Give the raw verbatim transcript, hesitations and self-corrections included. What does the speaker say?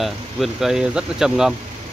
Vườn cây rất là trầm ngâm.